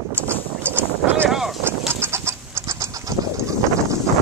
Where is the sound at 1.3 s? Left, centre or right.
Centre.